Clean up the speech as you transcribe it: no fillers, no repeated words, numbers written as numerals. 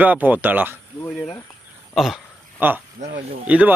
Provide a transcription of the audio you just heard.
പോത്തളാ. ആ ആ ഇത്.